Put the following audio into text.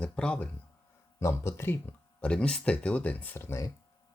Неправильно. Нам потрібно перемістити один сірник.